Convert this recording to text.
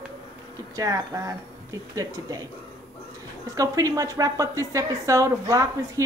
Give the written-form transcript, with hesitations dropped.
Good job, did good today. Let's go pretty much wrap up this episode of Vlogmas here.